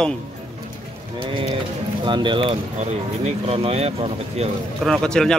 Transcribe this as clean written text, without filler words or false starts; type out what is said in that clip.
Ini Landelon ori. Ini krononya krono kecil. Krono kecilnya